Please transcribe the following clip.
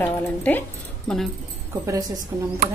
రావాలంటే మనం కొబ్బరి వేసేసుకున్నాం కదా.